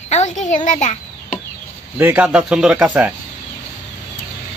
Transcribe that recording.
আমার কি সুন্দর দা। দেখ কার দাঁত সুন্দর কাছে।